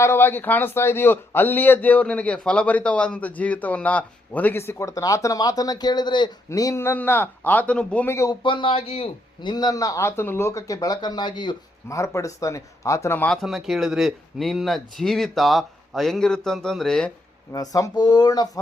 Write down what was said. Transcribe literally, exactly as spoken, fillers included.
ಕಾಣಿಸ್ತಾ ಇದೆಯೋ ಅಲ್ಲಿಯೇ ದೇವರು ನಿನಗೆ ಫಲಭರಿತವಾದಂಥ ಜೀವಿತವನ್ನು ಒದಗಿಸಿಕೊಡ್ತಾನೆ. ಆತನ ಮಾತನ್ನು ಕೇಳಿದರೆ ನಿನ್ನನ್ನು ಆತನು ಭೂಮಿಗೆ ಉಪ್ಪನ್ನಾಗಿಯೂ ನಿನ್ನನ್ನು ಆತನು ಲೋಕಕ್ಕೆ ಬೆಳಕನ್ನಾಗಿಯೂ ಮಾರ್ಪಡಿಸ್ತಾನೆ. ಆತನ ಮಾತನ್ನು ಕೇಳಿದರೆ ನಿನ್ನ ಜೀವಿತ ಹೆಂಗಿರುತ್ತಂತಂದರೆ ಸಂಪೂರ್ಣ.